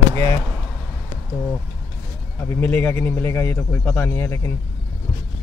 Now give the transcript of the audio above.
हो गया है, तो अभी मिलेगा कि नहीं मिलेगा ये तो कोई पता नहीं है, लेकिन।